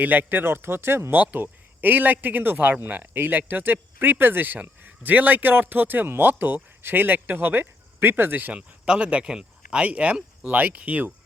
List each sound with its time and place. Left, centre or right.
0.0 s speech: right
1.2 s speech: right
8.5 s speech: centre